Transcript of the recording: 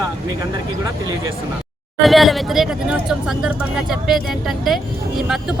మీకు అందరికీ కూడా తెలియజేస్తున్నాను. ద్రవ్యాల వ్యతిరేక దినోత్సవం సందర్భంగా చెప్పేది ఏంటంటే, ఈ మత్తు.